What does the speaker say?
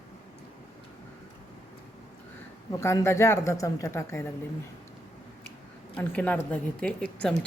मग अंदाजे अर्धा चमचा टाकायला लागले मी, आणखीन अर्धा घेते, एक चमचा.